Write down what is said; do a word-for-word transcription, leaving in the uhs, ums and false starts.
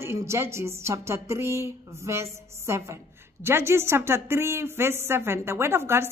In Judges chapter three, verse seven. Judges chapter three, verse seven, the word of God.